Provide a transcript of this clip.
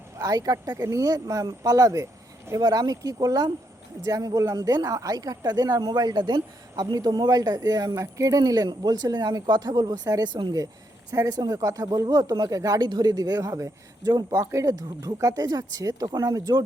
I কার্ডটাকে নিয়ে পালাবে। এবার আমি কি করলাম যে আমি বললাম, দেন আই কার্ডটা দেন আর মোবাইলটা দেন। আপনি তো মোবাইলটা কেড়ে নিলেন, বলছিলেন আমি কথা বলবো স্যারের সঙ্গে, স্যারের সঙ্গে কথা বলবো, তোমাকে গাড়ি ধরিয়ে দিবে। এভাবে যখন পকেটে ঢুকাতে যাচ্ছে তখন আমি জোর।